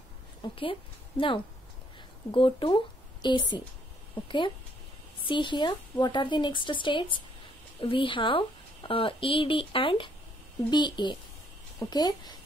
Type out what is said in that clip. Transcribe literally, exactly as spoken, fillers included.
Okay, now go to A C. Okay, see here, what are the next states? We have uh, E D and B A. Okay.